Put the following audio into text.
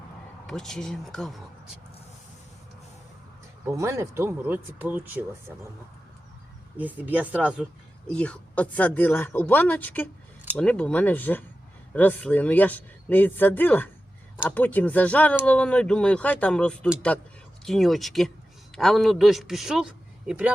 Почеренкувати. Бо в мене в тому році вийшло воно. Якщо б я сразу їх отсадила у баночки, вони б у мене вже росли. Ну, я ж не відсадила, а потім зажарила воно і думаю, хай там ростуть так в тіньочки. А воно дощ пішов і прямо.